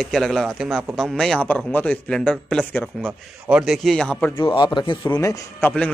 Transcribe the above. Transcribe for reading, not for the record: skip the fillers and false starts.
के अलग अलग आते हैं। मैं आपको बताऊँ, मैं यहाँ पर रखूँगा तो स्प्लेंडर प्लस के रखूँगा। और देखिए यहाँ पर जो आप रखें शुरू में कपलिंग।